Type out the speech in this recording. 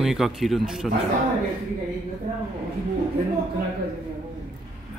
가 기른 주전자.